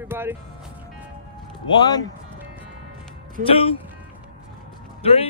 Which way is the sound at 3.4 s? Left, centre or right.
Right.